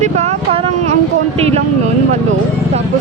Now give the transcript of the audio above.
Diba? Parang ang konti lang nun, 8. Tapos